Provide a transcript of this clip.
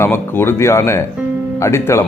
நமக்கு உறுதியான அடித்தளம்.